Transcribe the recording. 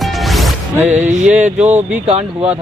ये जो भी कांड हुआ था।